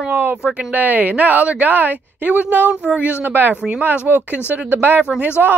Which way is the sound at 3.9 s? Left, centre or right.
Right.